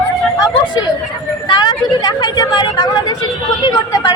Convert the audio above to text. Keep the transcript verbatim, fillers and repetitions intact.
অবশ্যই উচিত। তারা যদি দেখাইতে পারে বাংলাদেশের ক্ষতি করতে পারে।